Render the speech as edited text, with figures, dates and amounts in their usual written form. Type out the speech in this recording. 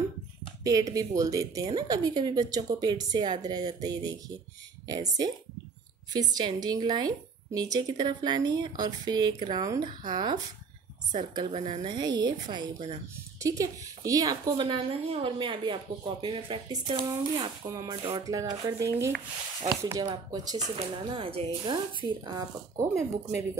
पेट भी बोल देते हैं ना, कभी कभी बच्चों को पेट से याद रह जाता है। ये देखिए ऐसे, फिर स्टैंडिंग लाइन नीचे की तरफ लानी है और फिर एक round half circle बनाना है। ये 5 बना, ठीक है। ये आपको बनाना है और मैं अभी आपको कॉपी में प्रैक्टिस करवाऊंगी। आपको मम्मा डॉट लगा कर देंगी और फिर जब आपको अच्छे से बनाना आ जाएगा फिर आपको मैं बुक में भी।